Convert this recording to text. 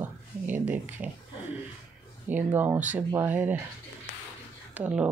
ये देखें, ये गांव से बाहर है तो लोग।